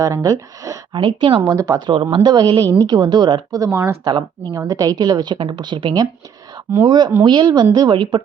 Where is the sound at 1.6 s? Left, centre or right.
Right.